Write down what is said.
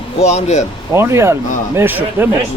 O Unreal. 10 riyal mi? Ha. Meşruk değil mi o?